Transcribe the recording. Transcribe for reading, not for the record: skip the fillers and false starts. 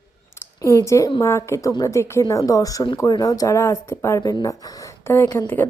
এই যে মাকে তোমরা দেখে নাও, দর্শন করে নাও। যারা আসতে পারবেন না তারা এখান থেকে।